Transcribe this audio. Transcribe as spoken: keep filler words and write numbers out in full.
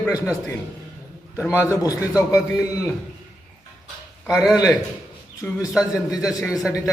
प्रश्न असतील तर माझं भोसले चौकातील कार्यालय चोवीस तास जनतेच्या सेवेसाठी.